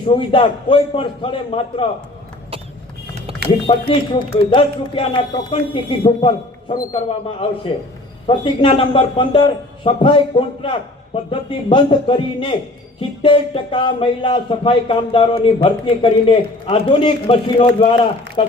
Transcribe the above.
સુવિધા કોઈ પણ સ્થળે માત્ર 25 રૂપિયા, 10 રૂપિયાના ટોકન ટિકિટ ઉપર શરૂ કરવામાં આવશે. પ્રતિજ્ઞા નંબર 15, સફાઈ કોન્ટ્રાક્ટ પદ્ધતિ બંધ કરીને 70% મહિલા સફાઈ કામદારોની ભરતી કરીને આધુનિક મશીનો દ્વારા.